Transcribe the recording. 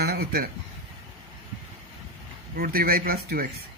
ഉത്തരം, root 3y plus 2x.